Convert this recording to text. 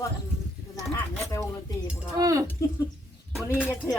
อยู่หน้าห้างเนี่ยไปวงดนตรีพวกเรา วันนี้จะเถื่อ